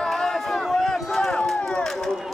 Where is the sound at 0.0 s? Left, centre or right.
Centre.